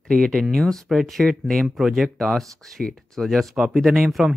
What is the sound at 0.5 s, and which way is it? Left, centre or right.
Speech, centre.